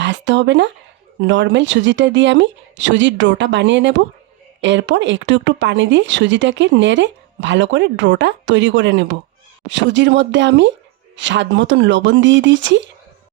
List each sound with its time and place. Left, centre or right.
0.0 s speech: right